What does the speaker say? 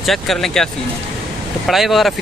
Check कर लें क्या सीन है। तो पढ़ाई वगैरह।